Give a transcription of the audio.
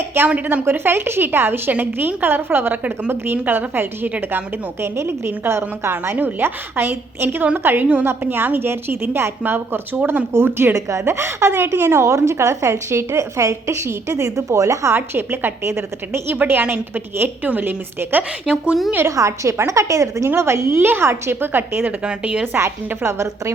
വെക്കാൻ വേണ്ടിയിട്ട് നമുക്കൊരു ഫെൽറ്റ് ഷീറ്റ് ആവശ്യമാണ്. ഗ്രീൻ കളർ ഫ്ലവറൊക്കെ എടുക്കുമ്പോൾ green colour felt sheet എടുക്കാൻ വേണ്ടി നോക്കുക. എന്റെ കയ്യിൽ ഗ്രീൻ കളറൊന്നും കാണാനുമില്ല. എനിക്ക് തോന്നുന്നു കഴിഞ്ഞു എന്ന്. അപ്പം ഞാൻ വിചാരിച്ചു ഇതിന്റെ ആത്മാവ് കുറച്ചുകൂടെ നമുക്ക് ഊറ്റിയെടുക്കാതെ. അതിനായിട്ട് ഞാൻ orange colour felt sheet ഇതുപോലെ ഹാർട്ട് ഷേപ്പിൽ കട്ട് ചെയ്തെടുത്തിട്ടുണ്ട്. ഇവിടെയാണ് എനിക്ക് പറ്റിയ ഏറ്റവും വലിയ മിസ്റ്റേക്ക്. ഞാൻ കുഞ്ഞൊരു ഹാർട്ട് ഷേപ്പാണ് കട്ട് ചെയ്തെടുത്തത്. നിങ്ങൾ വലിയ heart shape cut ചെയ്തെടുക്കണം കേട്ടോ. ഈ ഒരു സാറ്റിന്റെ ഫ്ലവർ ഇത്രയും.